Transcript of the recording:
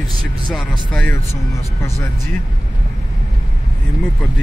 Себзар остается у нас позади. И мы